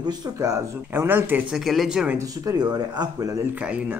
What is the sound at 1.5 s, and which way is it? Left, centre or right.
Speech, centre.